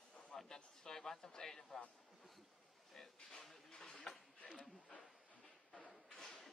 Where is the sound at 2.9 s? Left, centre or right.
Centre.